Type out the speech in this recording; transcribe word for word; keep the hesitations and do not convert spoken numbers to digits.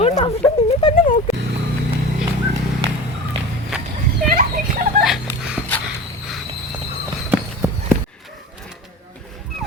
നിന്നെ തന്നെ നോക്ക്.